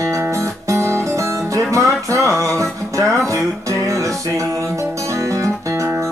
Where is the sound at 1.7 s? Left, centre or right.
Right.